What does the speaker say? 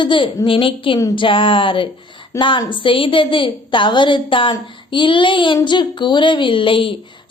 நினைக்கின்றார். நான் செய்தது தவறுதான், இல்லை என்று கூறவில்லை.